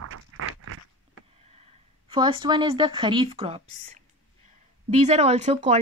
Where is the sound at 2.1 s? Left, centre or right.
Centre.